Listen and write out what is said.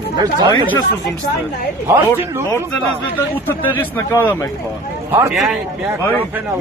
Բա ինչ ես ուզում ստեղ։ Հարցին լուծում Գործել ես դե 8 տեղից նկարում եք բա։ Հարցը Միակ ճամփեն։